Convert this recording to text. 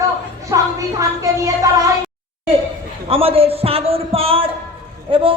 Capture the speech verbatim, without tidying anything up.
সংবিধানকে নিয়ে তারা আমাদের সাগর পাড় এবং।